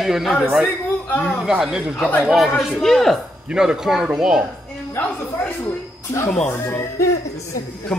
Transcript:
You a ninja, right? You know how ninjas jump on walls and shit. Yeah. You know the corner of the wall. That was the first one. Come on, bro. Come